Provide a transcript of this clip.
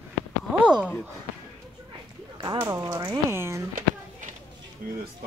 Oh. Kylo Ren. Look at this.